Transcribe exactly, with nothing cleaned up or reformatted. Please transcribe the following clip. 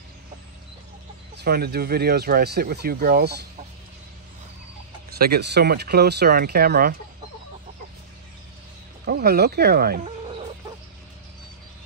It's fun to do videos where I sit with you girls, because I get so much closer on camera. Oh, hello, Caroline.